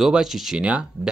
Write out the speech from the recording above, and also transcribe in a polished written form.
ዞባ ቺቺንያ።